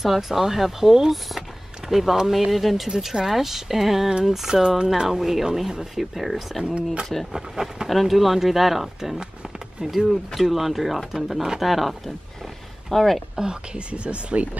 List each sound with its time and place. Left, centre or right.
0.0 s speech: centre
6.6 s speech: right
7.3 s speech: centre
7.9 s speech: centre
9.2 s speech: centre
12.9 s speech: centre
13.4 s speech: centre
13.9 s speech: right